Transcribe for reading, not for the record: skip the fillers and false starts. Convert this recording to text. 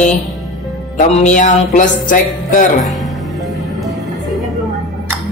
Temiang plus ceker.